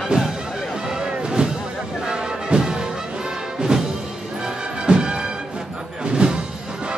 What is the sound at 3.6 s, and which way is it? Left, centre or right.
Music, centre.